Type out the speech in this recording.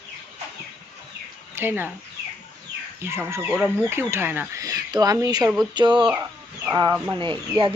তাই না? এই সমস্যা, ওরা মুখই উঠায় না। তো আমি সর্বোচ্চ মানে ইয়া।